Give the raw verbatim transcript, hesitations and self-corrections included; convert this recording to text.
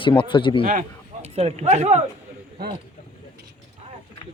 মৎস্যজীবী।